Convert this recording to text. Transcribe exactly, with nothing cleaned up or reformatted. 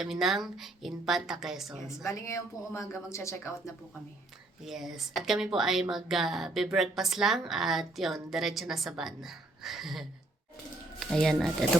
Kami ng Infanta Quezon. Yes, bali ngayon pong umaga magcha-check out na po kami. Yes. At kami po ay mag-breakfast lang at yon, diretso na sa van. Ayan, at ito.